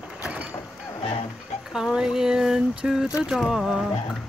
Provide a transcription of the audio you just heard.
Coming into the dock.